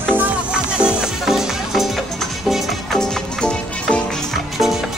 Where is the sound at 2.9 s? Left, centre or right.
Centre.